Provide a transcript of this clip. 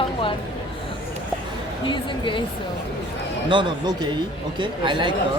One. He isn't gay, so. No, no, no gay. Okay, I like girl.